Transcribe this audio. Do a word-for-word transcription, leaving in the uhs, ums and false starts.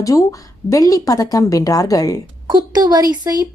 வெள்ளிப் பதக்கம் வென்றார்கள். குத்து வரிசை.